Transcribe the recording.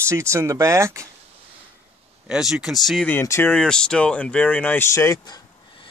Seats in the back. As you can see, the interior is still in very nice shape.